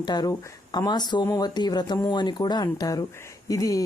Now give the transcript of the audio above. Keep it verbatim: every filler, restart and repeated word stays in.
అంటారు. అమా సోమవతి వ్రతము అని కూడా అంటారు. ఇది.